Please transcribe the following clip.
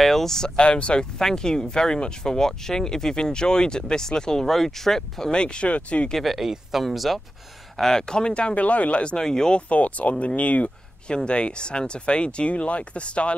Wales. So thank you very much for watching. If you've enjoyed this little road trip, make sure to give it a thumbs up. Comment down below, let us know your thoughts on the new Hyundai Santa Fe. Do you like the style?